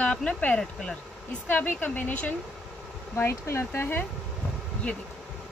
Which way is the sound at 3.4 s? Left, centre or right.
Left.